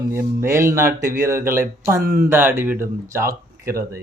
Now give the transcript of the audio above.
மேல்நாட்டு வீரர்களை பந்தாடிவிடும், ஜாக்கிரதை.